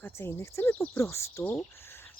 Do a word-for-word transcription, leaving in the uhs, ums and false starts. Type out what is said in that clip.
Edukacyjny. Chcemy po prostu